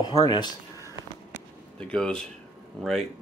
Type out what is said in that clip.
Harness that goes right